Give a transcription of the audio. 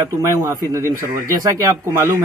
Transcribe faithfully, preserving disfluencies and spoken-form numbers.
तो मैं हूं हाफिज नदीम सरवर। जैसा कि आपको मालूम।